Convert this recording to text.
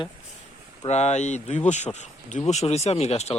প্রায় 2 বছর হয়েছে আমি গাছটা।